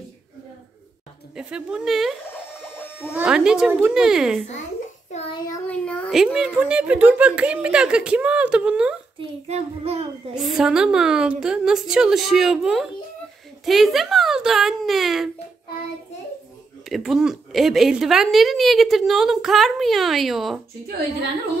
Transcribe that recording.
Efe bu ne? Anneciğim bu ne? Emir bu ne? Bir dur bakayım bir dakika. Kim aldı bunu? Teyze bunu aldı. Sana mı aldı? Nasıl çalışıyor bu? Teyze mi aldı annem? Bunun eldivenleri niye getirdin oğlum? Kar mı yağıyor? Çünkü o eldivenler.